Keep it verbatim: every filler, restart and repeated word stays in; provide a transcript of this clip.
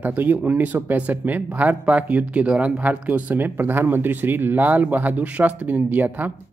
था? तो ये उन्नीस सौ पैंसठ में भारत पाक युद्ध के दौरान भारत के उस समय प्रधानमंत्री श्री लाल बहादुर शास्त्री ने दिया था।